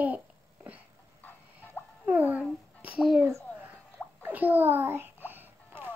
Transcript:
1, 2, 3.